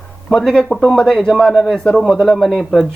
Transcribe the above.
ಮೊದಲಿಗೆ ಕುಟುಂಬದ ಯಜಮಾನರ ಹೆಸರು ಮೊದಲ ಮನೆ.